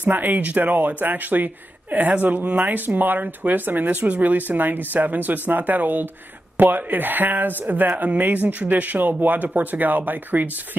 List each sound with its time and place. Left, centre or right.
0.0 s speech: right